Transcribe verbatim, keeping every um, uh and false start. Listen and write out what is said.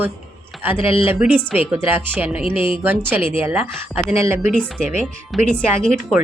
ಅದರೆಲ್ಲ ಬಿಡಿಸಬೇಕು ದ್ರಾಕ್ಷಿಯನ್ನು. ಇಲ್ಲಿ ಗೊಂಚಲಿದೆಯಲ್ಲ, ಅದನ್ನೆಲ್ಲ ಬಿಡಿಸ್ತೇವೆ. ಬಿಡಿಸಿ ಹಾಗೆ ಇಟ್ಕೊಳ್ತೇವೆ.